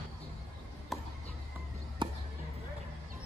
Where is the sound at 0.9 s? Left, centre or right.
Centre.